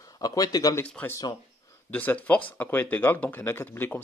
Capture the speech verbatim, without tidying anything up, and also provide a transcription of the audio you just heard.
À quoi est égale l'expression de cette force? À quoi est égal? Donc هنا كاتب لكم.